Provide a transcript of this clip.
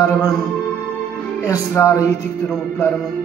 Esrarı yitiktir umutlarımın.